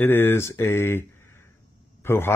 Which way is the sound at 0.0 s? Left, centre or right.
Left.